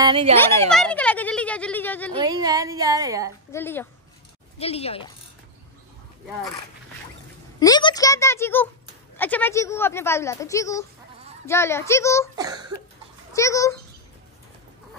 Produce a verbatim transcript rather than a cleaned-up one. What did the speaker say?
मैं नहीं जा रहा यार। बाहर निकल आएगा, जल्दी जाओ जल्दी जाओ जल्दी। वही मैं नहीं जा रहा यार। जल्दी जाओ जल्दी जाओ यार। यार नहीं कुछ कहता चीकू। अच्छा मैं चीकू को अपने पास बुलाता हूँ। चीकू जाओ ले आओ। चीकू चीकू।